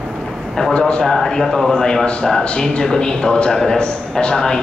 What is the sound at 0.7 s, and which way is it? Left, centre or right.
Speech, left.